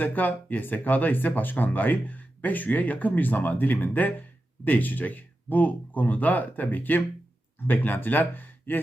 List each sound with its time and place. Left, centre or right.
0.0 s speech: left